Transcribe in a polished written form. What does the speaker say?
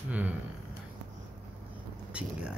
Chỉnh lại.